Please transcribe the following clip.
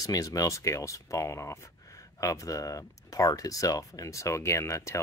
This means the mill scale's falling off of the part itself. And so again, that tells